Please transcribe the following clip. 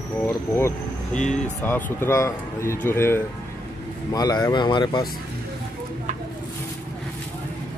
और बहुत ही साफ़ सुथरा ये जो है माल आया हुआ है हमारे पास।